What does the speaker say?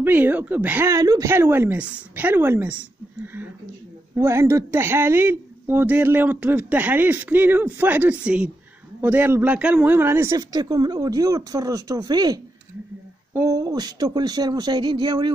به بحالو بحال والمس، بحال والمس، وعنده التحاليل وداير لهم الطبيب التحاليل في 2 في 91 وداير البلاكه. المهم راني صيفط لكم ال audio وتفرجتوا فيه وشفتوا كل شيء المشاهدين ديالي.